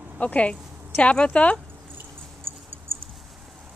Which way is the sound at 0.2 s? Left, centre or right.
Left.